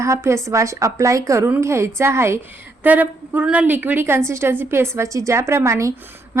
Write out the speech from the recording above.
हा face wash apply करून घ्यायचा आहे. तर पूर्ण लिक्विडी कन्सिस्टन्सी फेसवॉशची ज्याप्रमाणे.